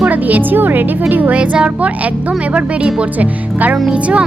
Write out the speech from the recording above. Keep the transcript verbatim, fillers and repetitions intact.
করে দিয়েছি। ও রেডি ফেডি হয়ে যাওয়ার পর একদম এবার বেরিয়ে পড়ছে, কারণ নিচেও।